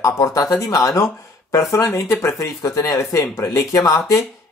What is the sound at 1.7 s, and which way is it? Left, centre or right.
Speech, left.